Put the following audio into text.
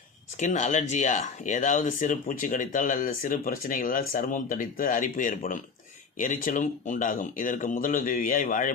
Skin அலர்ஜியா? ஏதாவது சிறு பூச்சி கடித்தால் அல்லது சிறு பிரச்சனைகளால் சருமம் தடித்து அரிப்பு ஏற்படும், எரிச்சலும் உண்டாகும். இதற்கு முதலுதவியாய் வாழை.